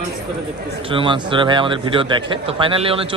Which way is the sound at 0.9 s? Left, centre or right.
Centre.